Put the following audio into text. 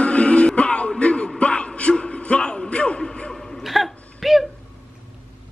Bow, nigga, bow, shoot, bow, pew. Pew.